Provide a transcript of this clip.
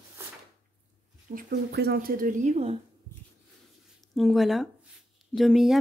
Donc, je peux vous présenter deux livres. Donc voilà, de Mia.